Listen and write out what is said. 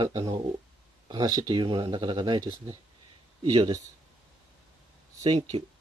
話というものはなかなかないですね。以上です。Thank you.